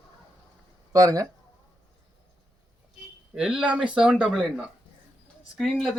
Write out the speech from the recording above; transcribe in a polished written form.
பாருங்க, எல்லாமே 799 தான். ஸ்க்ரீனில்.